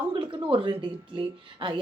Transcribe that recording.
அவங்களுக்குன்னு ஒரு 2 இட்லி.